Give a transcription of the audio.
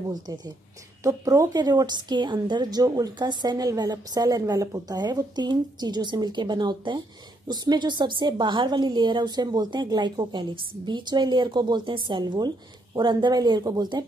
बोलते थे। तो प्रोकैरियोट्स के अंदर जो उनका सेल एनवेलप होता है वो तीन चीजों से मिलकर बना होता है। उसमें जो सबसे बाहर वाली लेयर है उसे हम बोलते हैं ग्लाइकोकैलिक्स, बीच वाली लेयर को बोलते हैं सेल वॉल और अंदर वाली लेयर को बोलते हैं।